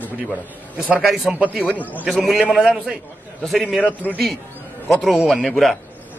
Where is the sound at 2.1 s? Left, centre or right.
Centre.